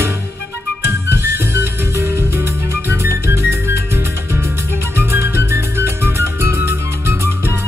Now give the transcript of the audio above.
(no speech)